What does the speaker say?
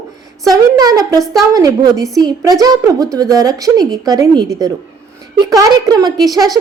ಸಂವಿಧಾನ ಪ್ರಸ್ತಾವನೆ ಬೋಧಿಸಿ ಪ್ರಜಾಪ್ರಭುತ್ವದ ರಕ್ಷಣೆಗೆ ಕರೆ ನೀಡಿದರು. ಈ ಕಾರ್ಯಕ್ರಮಕ್ಕೆ ಶಾಸಕ.